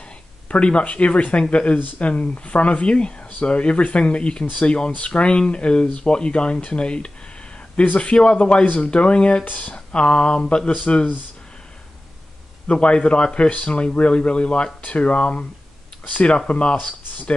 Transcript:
Pretty much everything that is in front of you, so everything that you can see on screen is what you're going to need. There's a few other ways of doing it, but this is the way that I personally really, really like to set up a masked